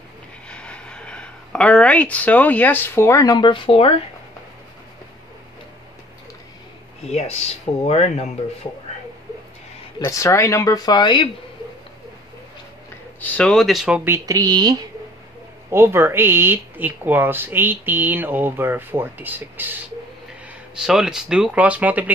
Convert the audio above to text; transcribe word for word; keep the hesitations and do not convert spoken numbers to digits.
Alright, so yes, for number four. Yes, for number four. Let's try number five. So this will be three over eight equals eighteen over forty-six. So let's do cross multiplication.